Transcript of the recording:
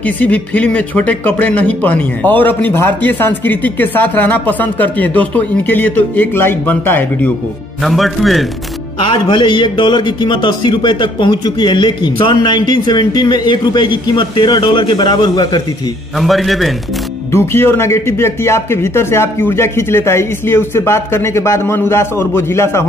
किसी भी फिल्म में छोटे कपड़े नहीं पहनी है और अपनी भारतीय संस्कृति के साथ रहना पसंद करती है। दोस्तों इनके लिए तो एक लाइक बनता है वीडियो को। नंबर 12, आज भले ही $1 की कीमत 80 रुपए तक पहुंच चुकी है, लेकिन सन 1917 में 1 रुपए की कीमत $13 के बराबर हुआ करती थी। नंबर 11, दुखी और नेगेटिव व्यक्ति आपके भीतर से आपकी ऊर्जा खींच लेता है, इसलिए उससे बात करने के बाद मन उदास और बोझिला सा।